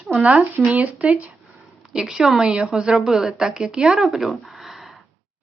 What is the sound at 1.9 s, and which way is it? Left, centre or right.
A woman's voice, centre.